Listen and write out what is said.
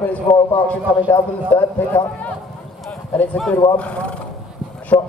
But it's Royal Berkshire coming down for the third pickup, and it's a good one. Shot.